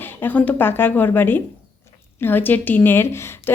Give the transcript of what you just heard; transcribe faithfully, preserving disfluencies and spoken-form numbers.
এখন তো পাকা ঘর বাড়ি হচ্ছে টিনের। তো।